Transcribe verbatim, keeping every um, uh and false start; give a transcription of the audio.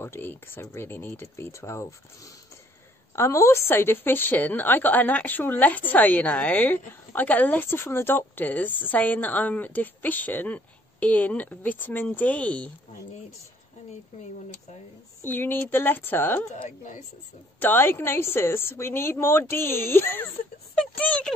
Body, because I really needed B twelve. I'm also deficient. I got an actual letter, you know. I got a letter from the doctors saying that I'm deficient in vitamin D. I need, I need me one of those. You need the letter? Diagnosis. Of Diagnosis. We need more D. Diagnosis.